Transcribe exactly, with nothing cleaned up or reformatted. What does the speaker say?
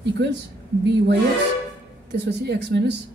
Equals बिवाइएक्स, त्यसपछि x minus.